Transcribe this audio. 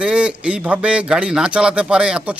এইভাবে গাড়ি না চালাতে পারে, এত।